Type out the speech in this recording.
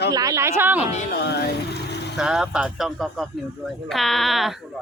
หลายหลายช่อง นี้หน่อยครับฝากช่องก๊อกก๊อกนิวด้วย ค่ะ